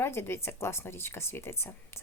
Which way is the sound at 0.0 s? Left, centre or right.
Left.